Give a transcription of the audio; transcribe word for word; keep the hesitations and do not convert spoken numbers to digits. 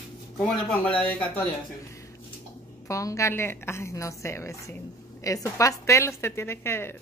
¿Cómo le pongo la dedicatoria, vecino? Póngale, ay, no sé, vecino. Es su pastel, usted tiene que